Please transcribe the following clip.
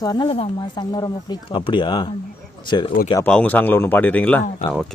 ஸ்வர்ணலதா அம்மா சாங்னா ரொம்ப பிடிக்கும். அப்படியா? சரி, ஓகே. அப்போ அவங்க சாங்கில் ஒன்று பாடிடுறீங்களா? ஆ, ஓகே.